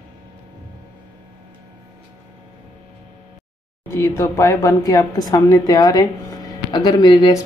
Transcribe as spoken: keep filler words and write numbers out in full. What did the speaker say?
जी तो पाए बन के आपके सामने तैयार हैं। अगर मेरी रेसिपी।